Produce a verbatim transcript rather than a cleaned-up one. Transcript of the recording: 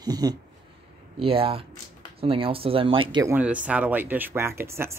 Yeah. Something else is I might get one of the satellite dish brackets. That